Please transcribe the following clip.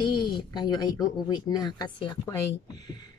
Tayo ay uuwi na kasi ako ay